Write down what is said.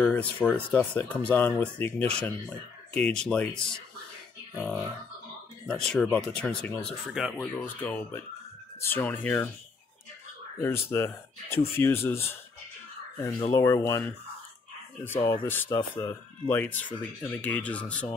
It's for stuff that comes on with the ignition, like gauge lights. Not sure about the turn signals. I forgot where those go, but it's shown here. There's the two fuses, and the lower one is all this stuff, the lights for the gauges and so on.